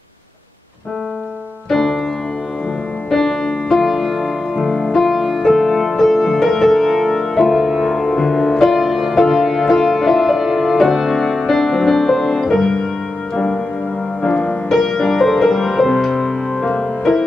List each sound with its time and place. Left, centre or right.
1.7 s piano: centre
3.1 s music: centre
14.2 s music: left
14.8 s music: centre